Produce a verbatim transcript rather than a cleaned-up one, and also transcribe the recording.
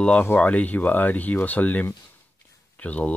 Allahu alayhi wa alihi wa sallim. Jazallah.